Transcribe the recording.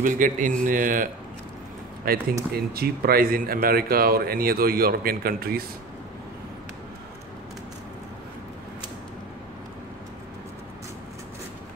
Will get in I think in cheap price in America or any other European countries.